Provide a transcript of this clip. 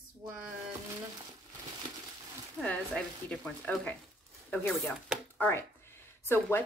This one, because I have a few different ones. Okay. Oh, here we go. All right. So what